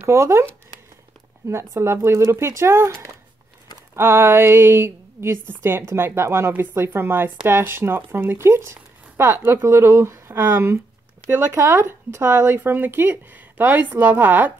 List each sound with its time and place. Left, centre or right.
0.1 s a woman's voice: right
1.5 s a woman's voice: right